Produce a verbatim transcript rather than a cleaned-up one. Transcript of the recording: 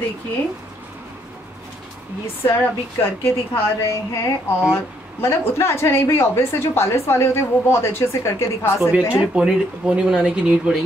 देखिए ये सर अभी करके दिखा रहे हैं और मतलब उतना अच्छा नहीं भाई, ऑब्वियस है जो पार्लर्स वाले होते हैं वो बहुत अच्छे से करके दिखा सकते हैं। Actually pony pony बनाने की नीड पड़ेगी।